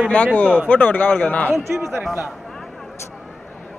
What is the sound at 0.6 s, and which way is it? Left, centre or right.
Speech, left.